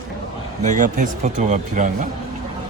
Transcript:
내가 패스포트가 필요한가?